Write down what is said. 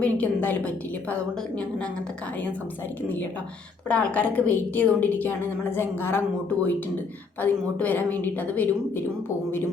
എനിക്ക് എന്തായാലും പറ്റില്ല. അപ്പോൾ അതുകൊണ്ട് ഞാൻ അങ്ങനത്തെ കാര്യം സംസാരിക്കുന്നില്ല കേട്ടോ. ഇവിടെ ആൾക്കാരൊക്കെ വെയിറ്റ് ചെയ്തുകൊണ്ടിരിക്കുകയാണ്. നമ്മുടെ ജങ്കാറ അങ്ങോട്ട് പോയിട്ടുണ്ട്. അപ്പോൾ അതിങ്ങോട്ട് വരാൻ വേണ്ടിയിട്ട് അത് വരും വരും പോവും വരും.